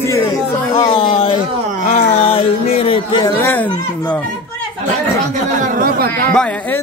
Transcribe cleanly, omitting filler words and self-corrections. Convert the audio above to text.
Ay, ay, mire qué lindo. Vaya.